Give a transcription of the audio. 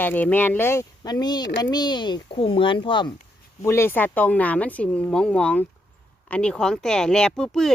นี่แม่นเลย มันมีคู่เหมือนพร้อม บุเรซาตองหน้ามันสิหมองๆ อันนี้ของแท้แหล่ปื้อๆ